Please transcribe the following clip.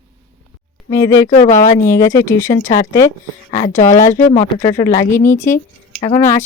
মেয়েদেরকে ওর বাবা নিয়ে গেছে টিউশন ছাড়তে, আর জল আসবে, মটর টটর লাগিয়ে নিয়েছি, এখনও।